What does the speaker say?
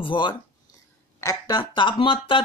ভর, একটা তাপমাত্রার।